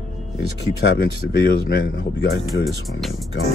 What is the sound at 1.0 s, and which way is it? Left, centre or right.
Speech, left.